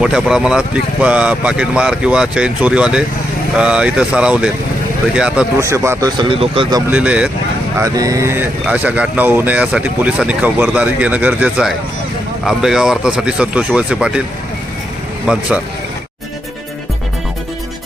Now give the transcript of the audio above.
मोठ्या प्रमाणात पाकिटमार किंवा चैन चोरीवाले इथं सरावलेत. तर हे आता दृश्य पाहतोय, सगळी लोक जमलेले आहेत आणि अशा घटना होऊ नये यासाठी पोलिसांनी खबरदारी घेणं गरजेचं आहे. आंबेगाव वार्तासाठी संतोष वळसे पाटील, मंचर.